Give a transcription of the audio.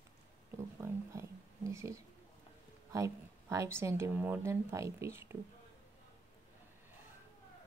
2.5. This is 5 centimeter, more than 5 is 2.